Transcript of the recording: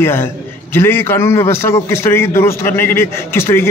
है। जिले की कानून व्यवस्था को किस तरह की दुरुस्त करने के लिए किस तरीके।